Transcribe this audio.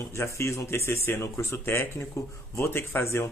Já fiz um TCC no curso técnico, vou ter que fazer um